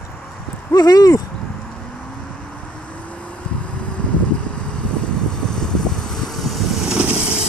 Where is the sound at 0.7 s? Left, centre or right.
Left.